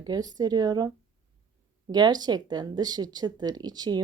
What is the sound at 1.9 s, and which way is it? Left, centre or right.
Speech, centre.